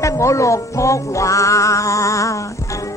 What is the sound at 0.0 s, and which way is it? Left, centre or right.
Music, left.